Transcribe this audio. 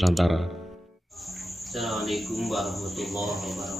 Nusantara. Assalamualaikum warahmatullahi wabarakatuh.